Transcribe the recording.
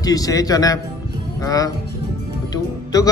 Chia sẻ cho anh em. Trước.